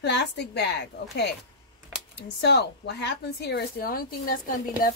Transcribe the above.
Plastic bag, okay. And so what happens here is the only thing that's going to be left